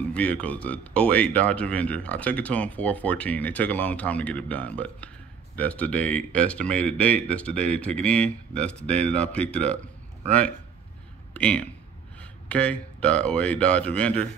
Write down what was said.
Vehicles, the 08 Dodge Avenger. I took it to them 4/14. They took a long time to get it done, but that's the day, estimated date. That's the day they took it in. That's the day that I picked it up, right? Bam. Okay, 08 Dodge Avenger.